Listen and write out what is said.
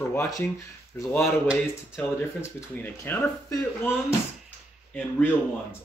For watching. There's a lot of ways to tell the difference between a counterfeit ones and real ones.